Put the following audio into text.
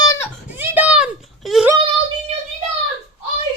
Zidane! Ronaldinho, Zidane! Ay.